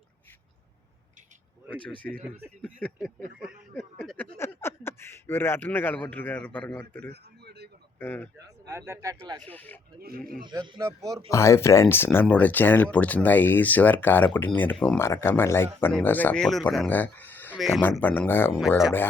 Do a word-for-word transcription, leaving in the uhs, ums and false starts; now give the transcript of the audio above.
இவர் அட்டனை கால் போட்டிருக்காரு பாருங்க ஒருத்தர். ஆ. ம், ம். ஹாய் ஃப்ரெண்ட்ஸ், நம்மளோட சேனல் பிடிச்சிருந்தா ஈஸ்வர் காரைக்குடின்னு இருக்கும். மறக்காமல் லைக் பண்ணுங்கள், சப்போர்ட் பண்ணுங்கள், கமெண்ட் பண்ணுங்கள். உங்களோட.